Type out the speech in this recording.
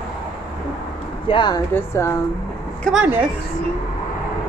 Yeah, just come on, miss.